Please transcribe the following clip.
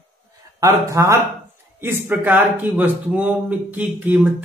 अर्थात इस प्रकार की वस्तुओं की कीमतें।